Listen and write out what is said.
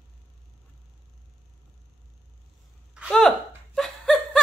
Oh!